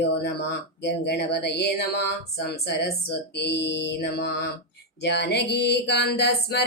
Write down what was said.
നമ. ഗംഗണപതയേ നമ. സംസരസ്വത്യൈ നമ. ജാനകീകാന്തസ്മ.